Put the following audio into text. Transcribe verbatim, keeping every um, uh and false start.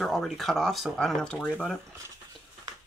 They're already cut off, so I don't have to worry about it.